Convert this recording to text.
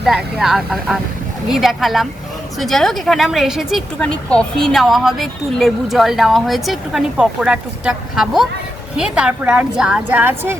গিয়ে দেখালাম। সো যাই হোক, এখানে আমরা এসেছি, একটুখানি কফি নেওয়া হবে, একটু লেবু জল নেওয়া হয়েছে, একটুখানি পকোড়া টুকটাক খাবো, খেয়ে তারপরে আর যা যা আছে।